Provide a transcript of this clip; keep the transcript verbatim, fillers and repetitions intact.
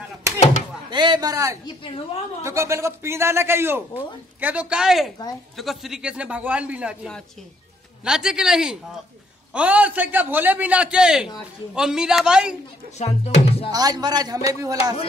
ए महाराज ये पिंधवा। देखो बिल्कुल पींदा ना कहियो। कह दो काय देखो श्री कृष्ण भगवान भी नाचे नाचे नाचे कि नहीं? और शंकर भोले भी नाचे, और मीराबाई संतों के साथ। आज महाराज हमें भी होला।